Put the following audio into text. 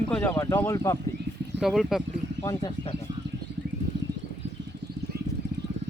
জবা ডবল পাপড়ি। ডবল পাপড়ি। 50 টাকা।